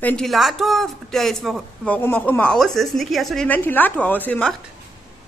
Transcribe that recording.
Ventilator, der jetzt warum auch immer aus ist. Niki, hast du den Ventilator ausgemacht?